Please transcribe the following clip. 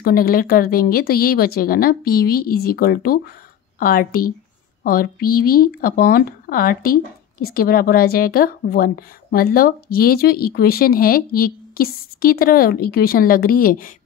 को नेगलेक्ट कर देंगे तो यही बचेगा ना, PV is equal to RT, और PV upon RT किसके बराबर आ जाएगा 1। मतलब ये जो इक्वेशन है ये किसकी तरह इक्वेशन लग रही है?